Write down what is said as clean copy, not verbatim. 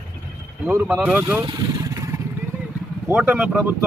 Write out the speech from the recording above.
ఎవరు మన రోజు కూటమి ప్రభుత్వం.